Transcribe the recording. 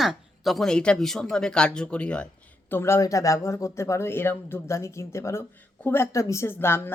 তখন এইটা ভীষণভাবে কার্যকরী হয়। তোমরাও এটা ব্যবহার করতে পারো, এরম ধূপদানি কিনতে পারো, খুব একটা বিশেষ দাম না।